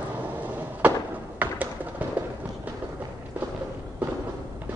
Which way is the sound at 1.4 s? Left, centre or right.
Right.